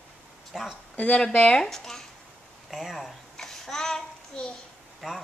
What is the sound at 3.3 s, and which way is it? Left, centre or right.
Child singing, centre.